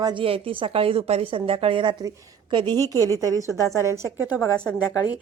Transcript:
जी आहे ती सकाळी, दुपारी, संध्याकाळी, रात्री कधीही केली तरी सुद्धा चालेल. शक्यतो बघा संध्याकाळी.